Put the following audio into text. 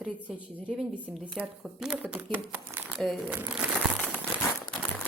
36 гривень 80 копійок. Отакі.